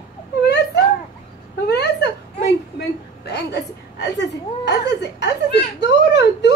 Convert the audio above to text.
Abrazo, abrazo. Ven, ven, véngase, álzase, álzase, álzase. Duro, duro.